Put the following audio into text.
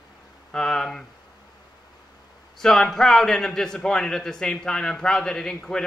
So I'm proud and I'm disappointed at the same time. I'm proud that I didn't quit.